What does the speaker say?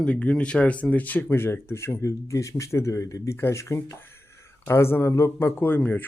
De gün içerisinde çıkmayacaktır. Çünkü geçmişte de öyle. Birkaç gün ağzına lokma koymuyor.